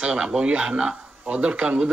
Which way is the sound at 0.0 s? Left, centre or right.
Right.